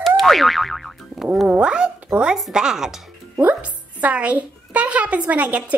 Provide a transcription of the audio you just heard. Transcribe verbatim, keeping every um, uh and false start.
What was that? Whoops, sorry. That happens when I get too